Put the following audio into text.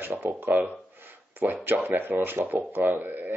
Lapokkal, vagy csak Necronos lapokkal.